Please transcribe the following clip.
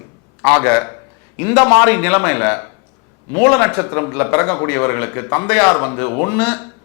ஆக இந்த மாதிரி நிலைமையில மூல நட்சத்திரத்தில் பிறக்கக்கூடியவர்களுக்கு தந்தையார் வந்து ஒன்று